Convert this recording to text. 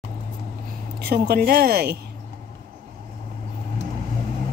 ชมกันเลย